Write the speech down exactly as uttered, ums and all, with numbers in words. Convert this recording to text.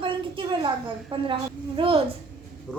किती वेळ लागल? पंधरा रोज.